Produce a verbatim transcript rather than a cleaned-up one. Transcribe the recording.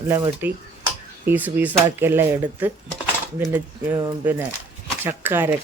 എല്ലാം വെട്ടി പീസ് പീസാക്കി എല്ലാം എടുത്ത് ഇതിന്റെ പിന്നെ ചക്ക.